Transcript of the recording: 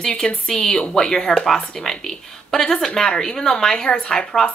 So you can see what your hair porosity might be. But it doesn't matter. Even though my hair is high porosity,